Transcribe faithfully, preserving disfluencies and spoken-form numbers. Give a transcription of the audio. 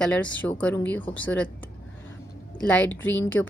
Colours show करूँगी। खूबसूरत light green के ऊपर।